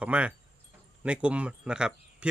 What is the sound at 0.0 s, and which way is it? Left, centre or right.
Speech, centre.